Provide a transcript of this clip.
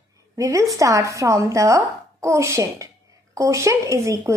We will start from the quotient. Quotient is equal